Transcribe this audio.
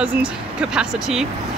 capacity.